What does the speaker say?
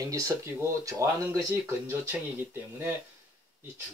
습기고 좋아하는 것이 건조층이기 때문에 이